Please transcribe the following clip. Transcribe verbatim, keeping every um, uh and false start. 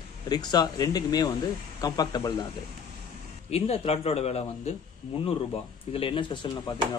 Rickshaw ரெண்டுக்குமே வந்து comfortable தான் அது. இந்த த்ராட்டிலோட விலை வந்து முந்நூறுரூபா. இதில் என்ன ஸ்பெஷல்னு பார்த்தீங்க.